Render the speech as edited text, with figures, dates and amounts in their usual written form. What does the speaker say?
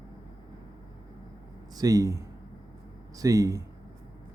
4 4